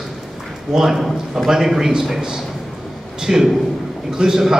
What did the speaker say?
1, abundant green space. 2, inclusive housing.